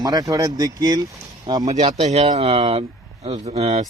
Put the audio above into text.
मराठवाड्यात देखील म्हणजे आता ह्या.